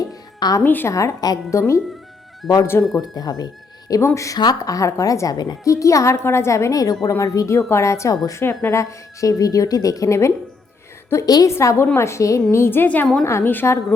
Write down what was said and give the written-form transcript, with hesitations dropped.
আমিষ আহার একদমই বর্জন করতে হবে এবং শাক আহার করা যাবে না। কি কি আহার করা যাবে না এর ওপর আমার ভিডিও করা আছে, অবশ্যই আপনারা সেই ভিডিওটি দেখে নেবেন। তো এই শ্রাবণ মাসে নিজে যেমন আমিষ আহার